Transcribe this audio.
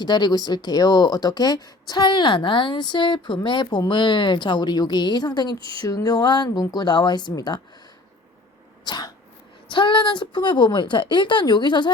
기다리고 있을 테요. 어떻게? 찬란한 슬픔의 봄을. 자, 우리 여기 상당히 중요한 문구 나와 있습니다. 자, 찬란한 슬픔의 봄을. 자, 일단 여기서